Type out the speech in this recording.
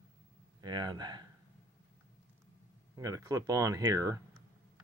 And I'm going to clip on here.